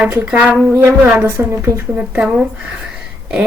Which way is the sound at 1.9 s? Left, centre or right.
Centre.